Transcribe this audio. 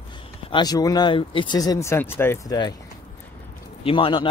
As you all know, it is Incense Day today. You might not know.